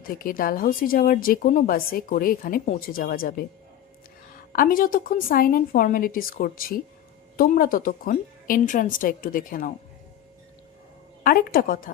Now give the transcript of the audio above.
থেকে ডালহাউসি যাওয়ার যে কোনো বাসে করে এখানে পৌঁছে যাওয়া যাবে। আমি যতক্ষণ sign and formalities করছি, তোমরা ততক্ষণ এন্ট্রান্সটা একটু দেখে নাও। আরেকটা কথা।